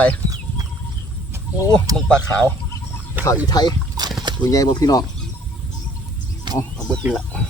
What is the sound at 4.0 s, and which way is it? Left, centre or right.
Rowboat, right.